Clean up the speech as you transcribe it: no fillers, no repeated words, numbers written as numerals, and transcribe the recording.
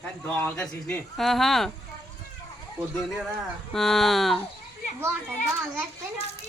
కానీ దోమలు కరిచేసినాయి. ఆహా. పొద్దుంది కదా. ఆ. బాగుంటుంది, దోమలు కరిస్తే.